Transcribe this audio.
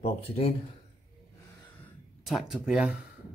Bolted in, tacked up here.